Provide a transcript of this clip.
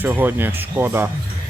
Сьогодні Шкода.